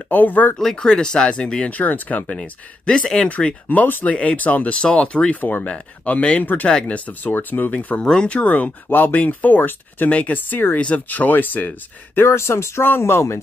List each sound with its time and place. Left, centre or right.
0.1 s speech: left
0.6 s speech: centre; by 7.7 s left
7.7 s speech: left
10.8 s speech: left
12.2 s speech: left